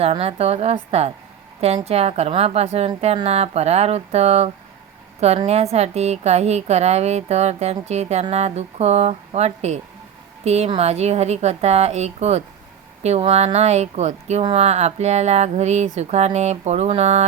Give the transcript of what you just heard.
जाणतच असतात. त्यांच्या कर्मापासून त्यांना परावृत्त करण्यासाठी काही करावे तर त्याचे त्यांना दुःख वाटते. ते माझी हरिकथा ऐकोत किंवा न ऐकोत किंवा आपल्या घरी सुखाने पडून.